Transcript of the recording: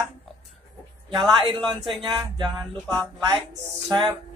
Nyalain loncengnya, jangan lupa like, share,